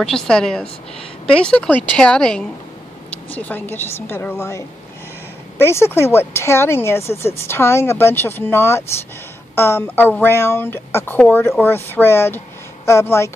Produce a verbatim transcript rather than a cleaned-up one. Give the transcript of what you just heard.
Gorgeous that is. Basically tatting, let's see if I can get you some better light. Basically what tatting is, is it's tying a bunch of knots um, around a cord or a thread, um, like